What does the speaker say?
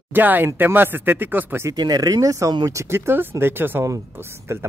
Ya en temas estéticos, pues sí tiene rines, son muy chiquitos, de hecho son pues del tamaño.